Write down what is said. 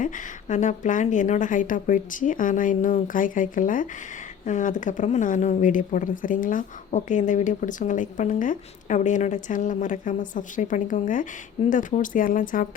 ஆனால் பிளான்ட் என்னோடய ஹைட்டாக போயிடுச்சு. ஆனால் இன்னும் காய் காய்க்கலை. அதுக்கப்புறமா நானும் வீடியோ போடுறேன், சரிங்களா? ஓகே, இந்த வீடியோ பிடிச்சவங்க லைக் பண்ணுங்கள். அப்படியே என்னோடய சேனலை மறக்காமல் சப்ஸ்கிரைப் பண்ணிக்கோங்க. இந்த ஃப்ரூட்ஸ் யாரெல்லாம் சாப்பிட்டு